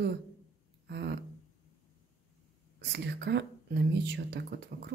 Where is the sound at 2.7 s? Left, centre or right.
Right.